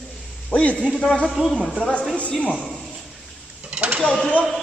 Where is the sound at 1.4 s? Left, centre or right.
Centre.